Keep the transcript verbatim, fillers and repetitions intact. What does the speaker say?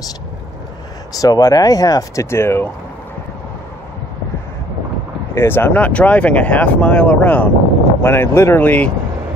So what I have to do is I'm not driving a half mile around when I literally